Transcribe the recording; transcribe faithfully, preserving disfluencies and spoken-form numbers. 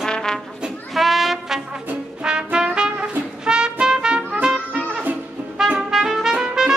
(no speech)